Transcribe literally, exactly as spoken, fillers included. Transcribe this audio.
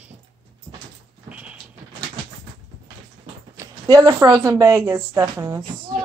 The other frozen bag is Stephanie's.